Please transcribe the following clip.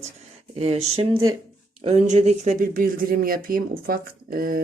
Şimdi öncelikle bir bildirim yapayım ufak.